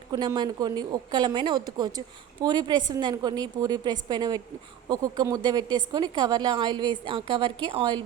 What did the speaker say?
పెట్టుకున్నాం అనుకోండి, ఒక్కలమైన ఒత్తుకోవచ్చు. పూరి ప్రెస్ ఉందనుకోండి, పూరి ప్రెస్ పైన ఒక్కొక్క ముద్ద పెట్టేసుకొని కవర్లో ఆయిల్ వేసి, ఆ కవర్కి ఆయిల్.